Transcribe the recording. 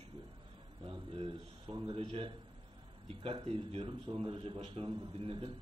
Yani son derece dikkatle izliyorum. Son derece başkanımı da dinledim.